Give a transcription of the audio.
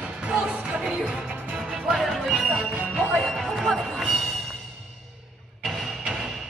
当主影竜、我らの戦もはやこれまでか。